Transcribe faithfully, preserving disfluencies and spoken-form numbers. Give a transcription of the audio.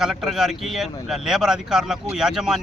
Collector గారికి, labour అధికారులకు, యాజమాన్య.